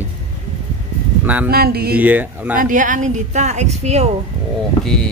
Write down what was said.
Nandia Anindita Xvio. Oke.